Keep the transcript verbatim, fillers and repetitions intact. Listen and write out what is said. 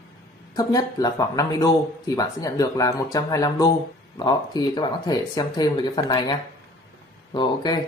Thấp nhất là khoảng năm mươi đô thì bạn sẽ nhận được là một trăm hai mươi lăm đô. Đó, thì các bạn có thể xem thêm về cái phần này nha. Rồi, ok.